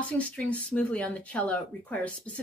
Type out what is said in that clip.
Crossing strings smoothly on the cello requires specific